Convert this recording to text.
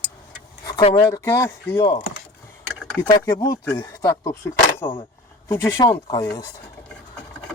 W kamerkę i o. I takie buty, tak to przykręcone. Tu dziesiątka jest.